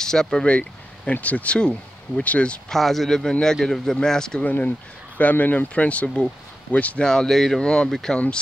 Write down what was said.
Separate into two, which is positive and negative, the masculine and feminine principle, which now later on becomes.